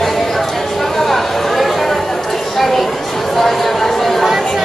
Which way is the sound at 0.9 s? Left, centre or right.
Centre.